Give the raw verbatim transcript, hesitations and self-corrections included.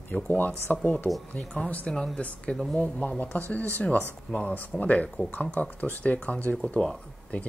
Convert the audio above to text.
横アーチサポートに関してなんですけども、まあ、私自身はそ、まあ、そこまでこう感覚として感じることはでき